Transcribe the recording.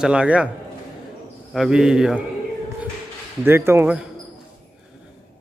चला गया। अभी देखता हूँ मैं।